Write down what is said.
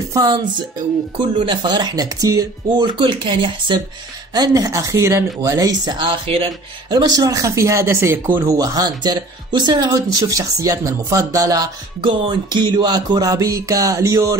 Fans وكلنا فرحنا كتير، والكل كان يحسب أنه أخيرا وليس آخرا المشروع الخفي هذا سيكون هو هانتر، وسنعود نشوف شخصياتنا المفضلة جون، كيلوا، كورابيكا، ليور.